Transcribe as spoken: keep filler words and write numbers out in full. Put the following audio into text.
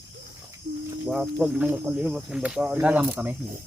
Wapag mga kaliwas ng bataan. Kilala mo kami? Hindi.